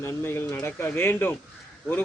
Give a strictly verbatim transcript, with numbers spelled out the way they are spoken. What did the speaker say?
நன்மைகள் நடக்க வேண்டும். ஒரு.